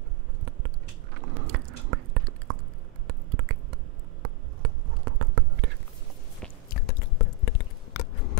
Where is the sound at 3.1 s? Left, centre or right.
Right.